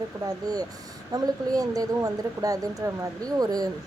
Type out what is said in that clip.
கூடாது, நம்மளுக்குள்ளேயே எந்த இதுவும் வந்துடக்கூடாதுன்ற மாதிரி ஒரு.